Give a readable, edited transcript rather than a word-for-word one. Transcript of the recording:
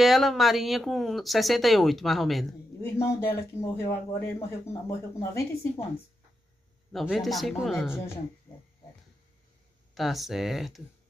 Ela, Marinha, com 68, mais ou menos. E o irmão dela que morreu agora, ele morreu com 95 anos. 95 anos. Tá certo.